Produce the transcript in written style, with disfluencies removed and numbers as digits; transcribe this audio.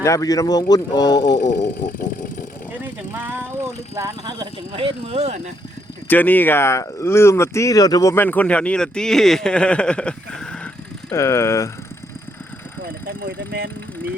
ย้ายไปอยู่นำเมืองอุ่น. โอ้ โอ้ โอ้ เทื่อนี้จั่งมา โอ้ ลูกหลานเฮาก็จั่งมาเห็นมือนะ. เทื่อนี้ก็ลืมละติ เดี๋ยวบ่แม่นคนแถวนี้ละติ. แต่มวยแต่แม่นมี